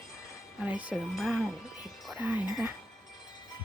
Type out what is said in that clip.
อะไรเสริมบ้างอีกก็ได้นะคะ